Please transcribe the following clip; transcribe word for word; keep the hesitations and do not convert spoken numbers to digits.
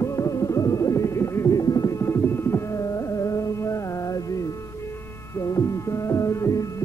సంసారి.